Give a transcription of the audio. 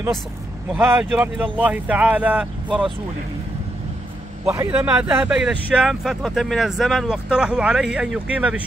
مصر مهاجرا إلى الله تعالى ورسوله. وحينما ذهب إلى الشام فترة من الزمن واقترحوا عليه أن يقيم.